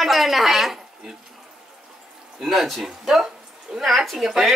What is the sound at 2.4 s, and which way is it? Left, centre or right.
Speech, centre.